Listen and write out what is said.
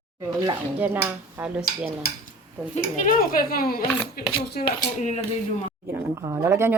Wala oh. Yan na, halos yan na. Kunti na. Kailangan kaya kang sira kung inilagay duman. Lalagyan nyo.